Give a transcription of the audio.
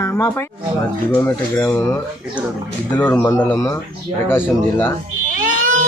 మాపై దిగువమెట్ట గ్రామము, గిద్దలూరు మండలము, ప్రకాశం జిల్లా.